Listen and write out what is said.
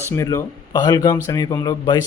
కాశ్మీర్లో పహల్గామ్ సమీపంలో.